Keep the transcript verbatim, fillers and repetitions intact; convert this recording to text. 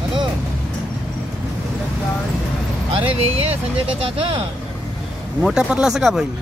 Hello, अरे वही है संजय का चाचा। मोटा पतला से का भइल?